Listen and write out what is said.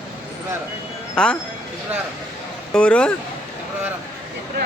ఆ? ఊరు?